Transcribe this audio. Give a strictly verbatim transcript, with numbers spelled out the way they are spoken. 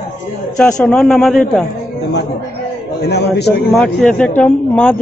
চারশো। নর না মাদি এটা? মাক্সি আছে একটা মাদি।